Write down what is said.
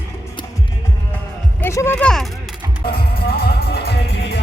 এসো বাবা।